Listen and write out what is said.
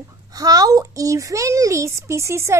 How evenly species are